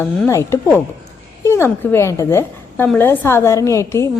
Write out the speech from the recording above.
നന്നായിട്ട് പോകും. ഇനി നമുക്ക് വേണ്ടത്, നമ്മൾ സാധാരണയായിട്ട്